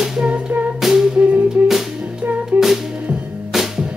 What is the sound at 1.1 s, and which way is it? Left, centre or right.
Music, right.